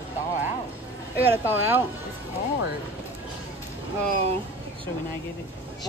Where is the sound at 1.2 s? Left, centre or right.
Centre.